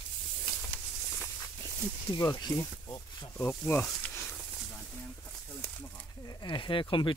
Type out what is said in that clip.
Khi va khi. Awk maw. He khom hi.